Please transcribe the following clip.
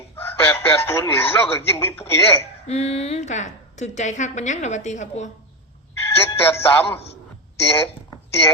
880 นี่ ลาวก็ยิ้มปุ้ยๆ เด้ ค่ะ ถืกใจคักปานหยังล่ะว่าติค่ะปู่ 783 ตี